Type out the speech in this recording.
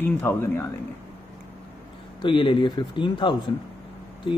15,000 यहाँ लेंगे, तो ये ले लिए 15,000। तो।